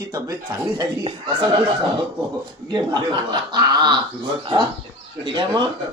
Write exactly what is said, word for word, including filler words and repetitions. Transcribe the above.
तब्येत चांगली झाली असं मी समजतो. घे मग. सुरुवात हा? ठीक आहे मग.